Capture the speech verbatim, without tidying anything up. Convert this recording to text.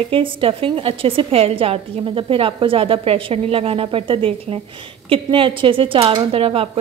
कि स्टफिंग अच्छे से फैल जाती है, मतलब फिर आपको ज़्यादा प्रेशर नहीं लगाना पड़ता। देख लें कितने अच्छे से चारों तरफ आपको।